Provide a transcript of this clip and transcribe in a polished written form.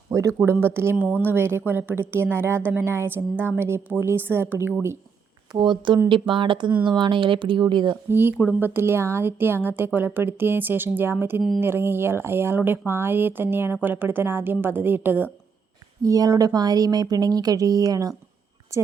ഒരു കുടുംബത്തിലെ മൂന്നുപേരെ കൊലപ്പെടുത്തിയ നരാധമനായ ചെന്താമരയെ പോലീസുകാർ പിടികൂടി. പോത്തുണ്ടി പാടത്തുനിന്നുമാണ് ഇയാളെ പിടികൂടിയത്. ഈ കുടുംബത്തിലെ ആദ്യത്തെ അംഗത്തെ കൊലപ്പെടുത്തിയതിനു ശേഷം ജാമ്യത്തിൽ നിന്നിറങ്ങിയ ഇയാൾ അയാളുടെ ഭാര്യയെ തന്നെയാണ് കൊലപ്പെടുത്താൻ ആദ്യം പദ്ധതിയിട്ടത്. ഇയാളുടെ ഭാര്യയുമായി പിണങ്ങി കഴിയുകയാണ്.